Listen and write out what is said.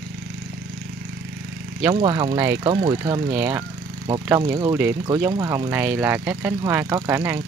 Giống hoa hồng này có mùi thơm nhẹ. Một trong những ưu điểm của giống hoa hồng này là các cánh hoa có khả năng.